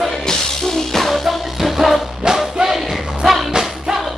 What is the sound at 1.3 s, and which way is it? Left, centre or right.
Music, centre.